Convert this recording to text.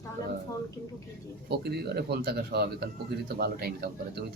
তাহলে আমি ফোন কিনবো কি দিয়ে? ফকিরের ঘরে ফোন থাকা স্বাভাবিক, কারণ ফকিরই তো ভালোটা ইনকাম করে। তুমি।